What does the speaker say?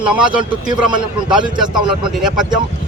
నమాజ్ అంటూ తీవ్రమైనటువంటి దాడులు చేస్తా ఉన్నటువంటి నేపథ్యం.